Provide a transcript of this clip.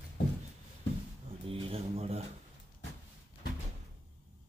अनि यहाँबाट।